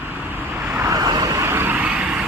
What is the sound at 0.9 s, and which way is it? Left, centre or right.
Vehicle, right.